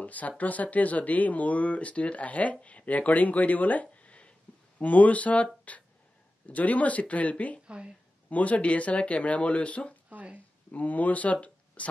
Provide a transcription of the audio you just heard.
ছাত্ৰ ছাত্ৰীয়ে যদি মোৰ ষ্টুডিঅ'ত আহে ৰেকৰ্ডিং কৰি দিবলৈ, মোৰ ওচৰত যদি মই চিত্ৰশিল্পী, মোৰ ওচৰত DSLR camera মই লৈছোঁ, মোৰ ওচৰত।